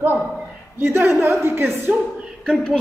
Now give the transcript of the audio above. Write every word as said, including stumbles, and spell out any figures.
لذا هنا des questions.